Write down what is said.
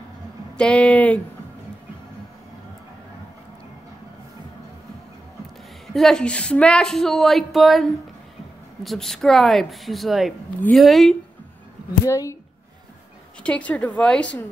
Dang. Is that she smashes the like button and subscribes. She's like, yay, yay. She takes her device and